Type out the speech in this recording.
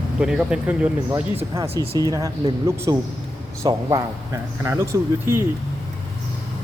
ตัวนี้ก็เป็นเครื่องยนต์ 125 ซีซีนะฮะ 1 ลูกสูบ 2 วาล์วนะขนาดลูกสูบอยู่ที่